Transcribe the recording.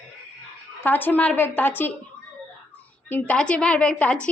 ತಾಚಿ ಮಾಡ್ಬೇಕು, ತಾಚಿ. ಹಿಂಗೆ ತಾಚಿ ಮಾಡ್ಬೇಕು, ತಾಚಿ.